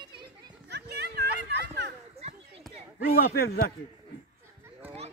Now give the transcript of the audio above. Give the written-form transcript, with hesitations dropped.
Prova själv, Zaki.